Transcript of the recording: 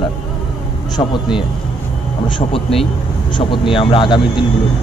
শপথ নিয়ে আমরা শপথ নেই, শপথ নিয়ে আমরা আগামী দিনগুলো।